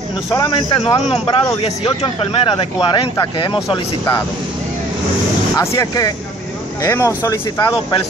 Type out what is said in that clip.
Solamente nos han nombrado 18 enfermeras de 40 que hemos solicitado. Así es que hemos solicitado personal.